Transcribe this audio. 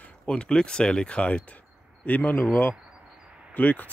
Und Glückseligkeit. Immer nur Glück.